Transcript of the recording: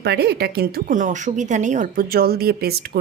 পারে, এটা কিন্তু কোনো অসুবিধা নেই, অল্প জল দিয়ে পেস্ট।